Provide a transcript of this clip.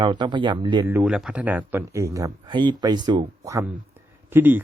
เราต้องพยายามเรียนรู้และพัฒนาตนเองครับ ให้ไปสู่ความ ที่ดี